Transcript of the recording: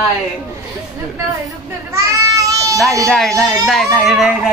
Look na, look na, look na. Dai, dai, dai, dai, dai, dai, dai.